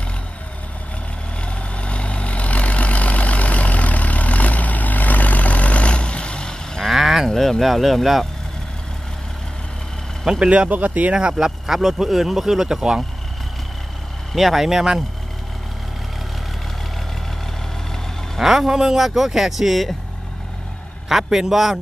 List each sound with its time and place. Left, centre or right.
1.4 s vehicle: left
6.8 s cattle: centre
7.2 s speech: centre
10.4 s speech: right
11.3 s speech: centre
14.3 s speech: centre
18.3 s speech: centre
21.1 s a man's voice: centre